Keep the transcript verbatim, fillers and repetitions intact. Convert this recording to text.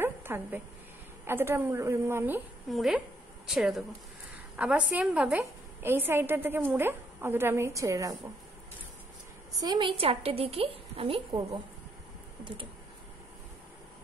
থাকবে, এতটা আমি মুড়ে ছেড়ে দেবো। আবার সেমভাবে এই সাইডটা থেকে মুড়ে অতটা আমি ছেড়ে রাখবো। সেম এই চারটে দিকই আমি করব দুটো।